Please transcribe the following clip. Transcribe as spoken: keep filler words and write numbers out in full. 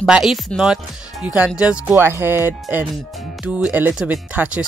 But if not, you can just go ahead and do a little bit touches.